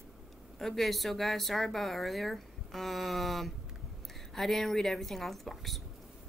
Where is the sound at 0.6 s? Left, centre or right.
Centre.